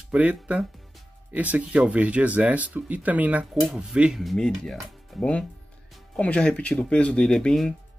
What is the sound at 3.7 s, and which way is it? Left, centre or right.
Speech, right.